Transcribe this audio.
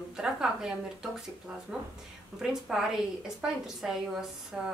Trakākajam ir toksoplazma. Un principā arī es painteresējos.